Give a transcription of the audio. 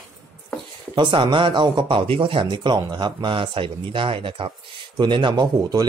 เราสามารถเอากระเป๋าที่เขาแถมในกล่องนะครับ มาใส่แบบนี้ได้นะครับ ตัวแนะนำว่าหูตัว